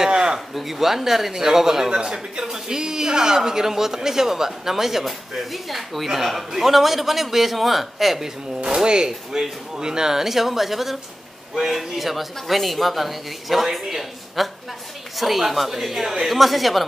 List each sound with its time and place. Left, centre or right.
0.0 s a sound: right
0.6 s a man's voice: centre
1.9 s a man's voice: right; by 8.2 s centre
8.8 s a man's voice: right; by 16.8 s centre